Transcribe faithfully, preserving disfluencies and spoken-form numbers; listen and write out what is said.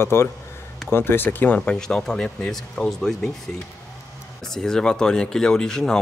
Quanto esse aqui, mano, pra gente dar um talento neles, que tá os dois bem feios. Esse reservatório aqui, ele é original.